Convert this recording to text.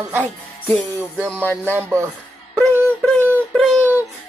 Light. Gave them my number. Bring, bring, bring.